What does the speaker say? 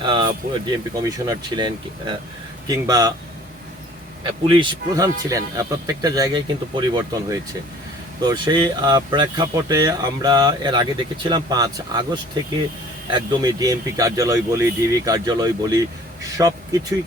DMP commissioner ছিলেন কিংবা police প্রধান ছিলেন, প্রত্যেকটা জায়গায় কিন্তু পরিবর্তন হয়েছে। তো সেই প্রেক্ষাপটে আমরা এর আগে দেখেছিলাম 5 আগস্ট থেকে একদমই ডিএমপি কার্যালয় বলি, ডিবি কার্যালয় বলি, সব কিছুই।